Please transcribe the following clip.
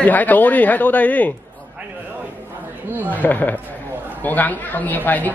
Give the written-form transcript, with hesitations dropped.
Đi hai tô đi, hai tô đây đi. Cố gắng, có nghĩa phải đi.